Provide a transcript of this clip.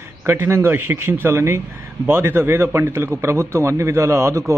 కఠినంగా శిక్షించాలని, బాధిత వేద పండితులకు ప్రభుత్వం అన్ని విధాలా ఆదుకోవాలని.